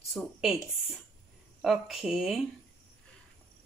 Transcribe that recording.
To 8. Okay.